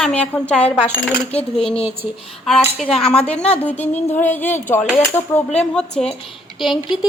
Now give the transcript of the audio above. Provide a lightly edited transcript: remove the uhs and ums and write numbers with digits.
আমি এখন চায়ের বাসনগুলিকে ধুয়ে নিয়েছি। আর আজকে আমাদের না 2-3 দিন ধরে যে জলের এত প্রবলেম হচ্ছে, ট্যাঙ্কিতে।